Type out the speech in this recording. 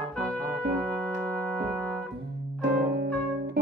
(no speech)